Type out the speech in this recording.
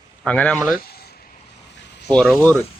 അങ്ങനെ നമ്മൾ പുറവൂർ